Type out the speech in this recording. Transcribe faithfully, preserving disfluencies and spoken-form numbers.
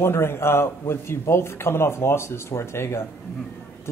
Wondering, uh, with you both coming off losses to Ortega, Mm-hmm.